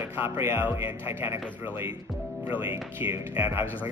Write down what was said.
DiCaprio in Titanic was really, really cute, and I was just like,